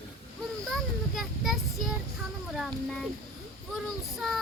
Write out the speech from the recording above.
Bundan müqəddəs yer tanımıram mən. Vurulsa.